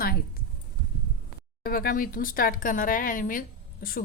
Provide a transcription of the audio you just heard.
नाहीत. हे बघा, मी इथून स्टार्ट करणार आहे आणि मी.